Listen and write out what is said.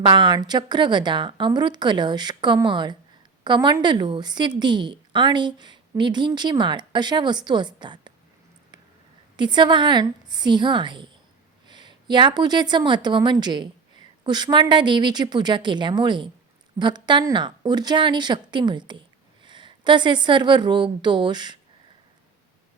बाण, चक्रगदा, अमृत कलश, कमळ, कमंडलू, सिद्धी आणि निधींची माळ अशा वस्तू असतात. तिचं वाहन सिंह आहे. या पूजेचं महत्त्व म्हणजे कुष्मांडा देवीची पूजा केल्यामुळे भक्तांना ऊर्जा आणि शक्ती मिळते. तसेच सर्व रोग दोष.